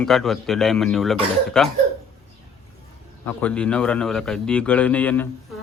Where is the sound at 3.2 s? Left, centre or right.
Centre.